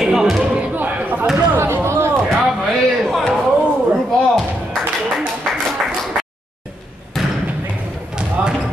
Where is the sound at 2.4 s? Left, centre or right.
Centre.